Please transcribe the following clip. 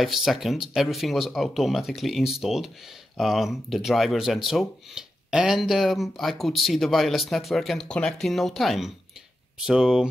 Seconds, everything was automatically installed, the drivers and so, and I could see the wireless network and connect in no time. So.